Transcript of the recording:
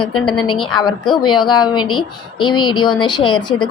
ഉണ്ടെന്നുണ്ടെങ്കിൽ അവർക്ക് ഉപയോഗമാകാൻ വേണ്ടി ഈ വീഡിയോ ഒന്ന് ഷെയർ ചെയ്ത്.